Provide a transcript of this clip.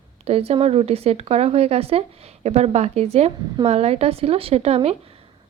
তো এই যে আমার রুটি সেট করা হয়ে গেছে। এবার বাকি যে মালাইটা ছিল সেটা আমি